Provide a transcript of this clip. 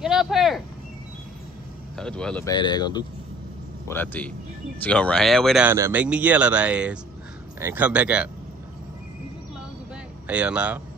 Get up here. Told you what her little bad ass gonna do. What I tell you. She gonna run halfway down there, make me yell at her ass, and come back out. Did you close the back? Hell no.